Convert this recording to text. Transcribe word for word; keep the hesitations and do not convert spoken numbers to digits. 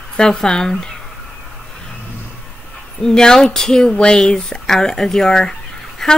Cell phone. No two ways out of your house.